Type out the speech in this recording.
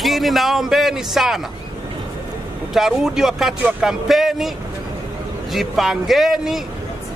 Lakini naombeni sana, tutarudi wakati wa kampeni, jipangeni.